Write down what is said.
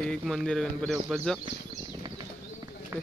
एक मंदिर आहे गणपती बाप्पाचं.